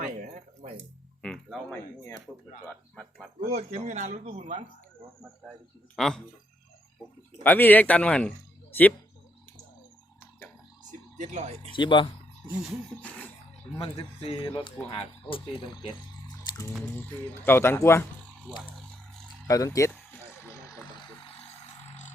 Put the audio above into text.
ไม่ไหมไม่ เราไม่เงี้ยปุ๊บจอดมัดมัด รู้ว่าเข็มอยู่นานรถกูหุ่นมั้ง มัดได้ เอาไปพี่เล็กตันมัน10 10 700 10บ่ มัน14รถกูหาโอ้4ตัน7 9 ตันกว่า9 ตัน 7